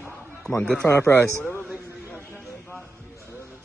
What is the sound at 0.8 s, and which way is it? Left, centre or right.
Speech, left.